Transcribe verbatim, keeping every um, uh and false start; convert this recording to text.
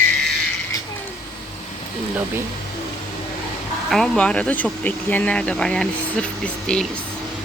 Lobi. Ama bu arada çok bekleyenler de var. Yani sırf biz değiliz.